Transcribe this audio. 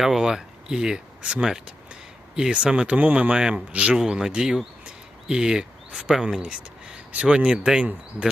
Диявола і смерть. І саме тому ми маємо живу надію і впевненість. Сьогодні день.